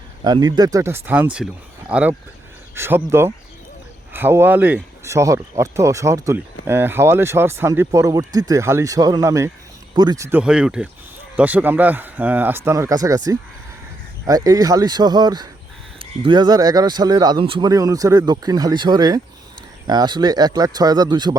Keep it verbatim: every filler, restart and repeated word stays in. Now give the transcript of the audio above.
নির্ধারিত একটা স্থান ছিল। আরব শব্দ হাওয়ালে শহর অর্থ শহরতলি। হাওয়ালে শহর স্থানটি পরবর্তীতে হালি শহর নামে পরিচিত হয়ে ওঠে। দর্শক, আমরা আস্তানার কাছাকাছি। এই হালি শহর দুই হাজার এগারো সালের আদমশুমারি অনুসারে দক্ষিণ হালি শহরে আসলে এক লাখ ছয় হাজার দুইশো।